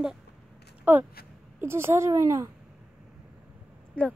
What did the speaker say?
Oh, it just had it right now. Look.